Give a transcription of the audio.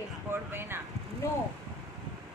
করবে না। নো।